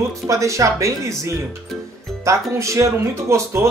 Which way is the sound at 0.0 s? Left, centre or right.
Right.